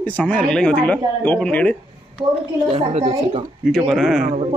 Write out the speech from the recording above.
இது செமையாக இருக்குல்ல? இங்கே பார்த்தீங்களா? ஓப்பன் பண்ணி எடு. 1 கிலோ சர்க்கரை. இங்கே பாரு.